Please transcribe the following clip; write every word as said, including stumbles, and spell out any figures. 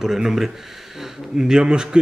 Por el nombre. Digamos que.